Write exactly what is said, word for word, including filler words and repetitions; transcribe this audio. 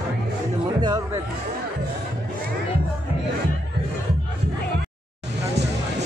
ಇನ್ನು ಮುಂದೆ ಹೋಗಬೇಕು.